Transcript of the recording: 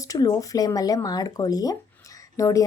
Low ಫ್ಲೇಮಲ್ಲೇ ಮಾಡ್ಕೊಳ್ಳಿ. ನೋಡಿ.